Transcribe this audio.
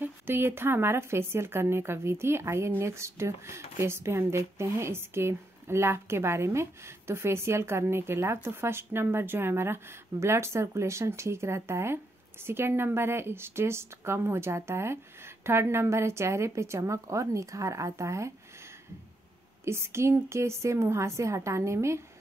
तो ये था हमारा फेशियल करने का विधि। आइए नेक्स्ट पेज पे हम देखते हैं इसके लाभ के बारे में। तो फेशियल करने के लाभ, तो फर्स्ट नंबर जो है हमारा ब्लड सर्कुलेशन ठीक रहता है। सेकेंड नंबर है स्ट्रेस कम हो जाता है। थर्ड नंबर है चेहरे पे चमक और निखार आता है। स्किन के से मुहासे हटाने में।